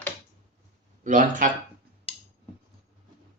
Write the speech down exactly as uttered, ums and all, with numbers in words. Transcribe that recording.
ร้อนครับ